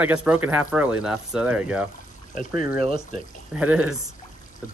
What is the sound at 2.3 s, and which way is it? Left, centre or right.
Speech, left.